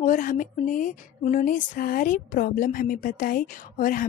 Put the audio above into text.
और हमें उन्होंने सारी प्रॉब्लम हमें बताई और।